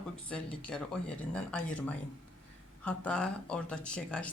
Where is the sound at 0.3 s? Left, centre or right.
Centre.